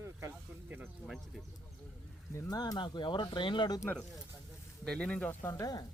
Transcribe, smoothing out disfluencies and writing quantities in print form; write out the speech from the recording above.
కలుపుకుని తినొచ్చు, మంచిది. నిన్న నాకు ఎవరో ట్రైన్లో అడుగుతున్నారు, ఢిల్లీ నుంచి వస్తుంటే.